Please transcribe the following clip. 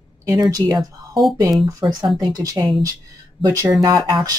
Energy of hoping for something to change, but you're not